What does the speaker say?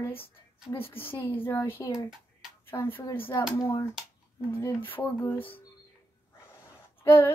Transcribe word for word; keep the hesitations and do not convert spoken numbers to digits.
As you guys can see, they're right here. Trying to figure this out more than they did before Goose. Guys,